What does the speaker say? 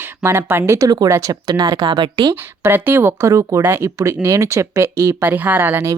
మన పండితులు కూడా చెప్తున్నారు. కాబట్టి ప్రతి ఒక్కరూ కూడా ఇప్పుడు నేను చెప్పే ఈ పరిహారాలు అనేవి.